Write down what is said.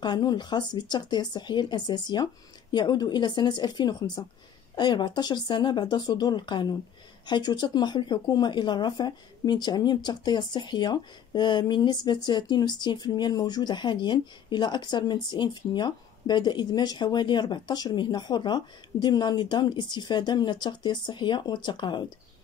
القانون الخاص بالتغطية الصحية الأساسية يعود إلى سنة 2005، أي 14 سنة بعد صدور القانون، حيث تطمح الحكومة إلى الرفع من تعميم التغطية الصحية من نسبة 62% الموجودة حاليا إلى أكثر من 90% بعد إدماج حوالي 14 مهنة حرة ضمن نظام الاستفادة من التغطية الصحية والتقاعد.